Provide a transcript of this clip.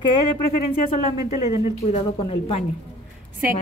Que de preferencia solamente le den el cuidado con el paño. Seco.